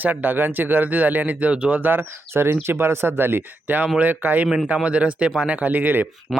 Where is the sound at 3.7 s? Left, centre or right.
Right.